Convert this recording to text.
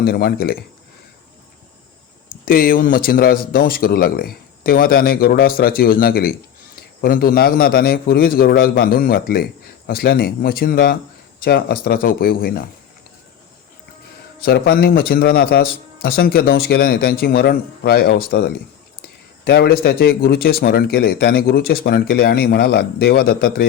निर्माण केले. ते येऊन मच्छिंद्रास दंश करू लागले. तेव्हा त्याने गरुडास्त्राची योजना केली, परंतु नागनाथाने पूर्वीच गरुडास बांधून घातले असल्याने मच्छिंद्राच्या अस्त्राचा उपयोग होईना. सर्पांनी मच्छिंद्रनाथास असंख्य दंश केल्याने त्यांची मरणप्राय अवस्था झाली. त्यावेळेस त्याने गुरुचे स्मरण केले आणि म्हणाला, देवा दत्तात्रेय.